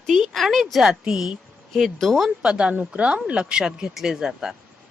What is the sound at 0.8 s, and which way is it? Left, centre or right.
Speech, centre.